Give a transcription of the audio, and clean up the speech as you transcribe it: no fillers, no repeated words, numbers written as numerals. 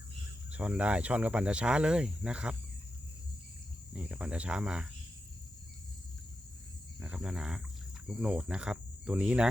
ช่อนได้ช่อนก็ปั่นช้าๆเลยนะครับ นี่จะปั่นช้าๆมานะครับนะลูกโหนดนะครับ ตัวนี้นะ